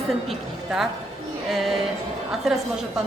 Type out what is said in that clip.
Ten piknik, tak? A teraz może pan